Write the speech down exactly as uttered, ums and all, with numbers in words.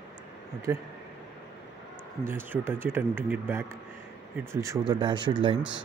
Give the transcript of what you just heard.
Okay, just to touch it and bring it back, it will show the dashed lines.